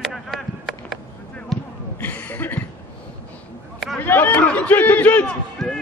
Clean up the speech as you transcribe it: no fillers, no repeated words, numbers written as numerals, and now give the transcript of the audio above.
Tout de suite, tout de suite.